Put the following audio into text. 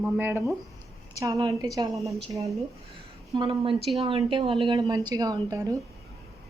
మా మేడము చాలా అంటే చాలా మంచివాళ్ళు. మనం మంచిగా ఉంటే వాళ్ళు కూడా మంచిగా ఉంటారు.